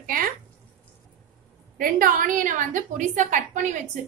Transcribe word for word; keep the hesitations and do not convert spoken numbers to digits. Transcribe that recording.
ரெண்டு ஆனியனை வந்து பொடிசா கட் பண்ணி வச்சு.